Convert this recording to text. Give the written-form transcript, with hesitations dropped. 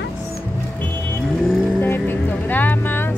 Este es el pictograma.